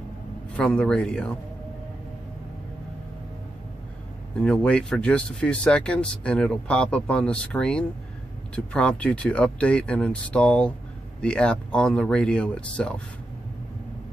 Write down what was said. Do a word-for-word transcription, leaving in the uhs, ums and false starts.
from the radio. And you'll wait for just a few seconds and it'll pop up on the screen to prompt you to update and install the app on the radio itself.